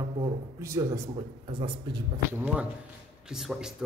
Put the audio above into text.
Rapport à plusieurs aspects du patrimoine, qu'ils soient historiques.